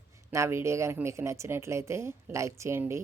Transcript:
నా వీడియో కనుక మీకు నచ్చినట్లయితే లైక్ చేయండి.